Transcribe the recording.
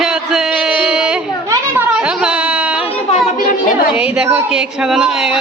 আছে। এই দেখো কেক সাজানো হয়ে গেল।